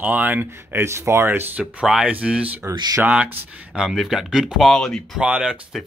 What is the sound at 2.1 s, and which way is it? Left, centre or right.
Speech, right.